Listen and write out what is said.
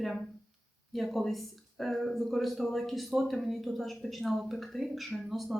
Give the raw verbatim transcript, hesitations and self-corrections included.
Прям я колись е, використовувала кислоти, мені тут аж починало пекти, якщо я наносила.